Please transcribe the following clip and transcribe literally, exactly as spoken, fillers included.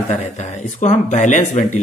रहता है। इसको हम बैलेंस वेंटिलेशन।